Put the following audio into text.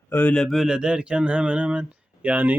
Öyle böyle derken hemen hemen yani.